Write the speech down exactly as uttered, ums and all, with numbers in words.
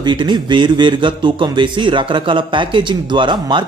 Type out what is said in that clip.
వీటిని వేరువేరుగా తూకం వేసి రకరకాల ప్యాకేజింగ్ ద్వారా మార్కెట్.